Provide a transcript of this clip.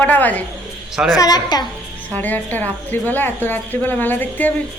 কটা বাজে? 8:30। 8:30 রাত্রিবেলা, এত রাত্রিবেলা মেলা দেখতে যাবি?